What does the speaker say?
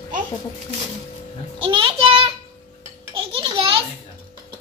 Ini aja. Kayak gini guys.